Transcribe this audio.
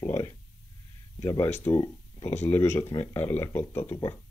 Jäbä istuu tuollaisen levysoittimen äärellä ja polttaa tupakkaa.